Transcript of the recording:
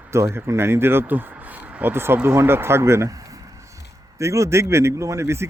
হয়। এখন ন্যানিদেরও তো অত শব্দভাণ্ডার থাকবে না। তো এগুলো দেখবেন, এগুলো মানে বেসিক্যালি।